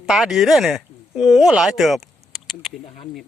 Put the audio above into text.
ตาดีเด้อเนี่ยโอ้หลายเติบ มันเป็นอาหารเม็ด